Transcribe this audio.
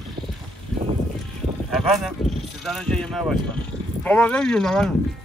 Efendim, sizden önce yemeğe başladım. Domates yiyorum efendim.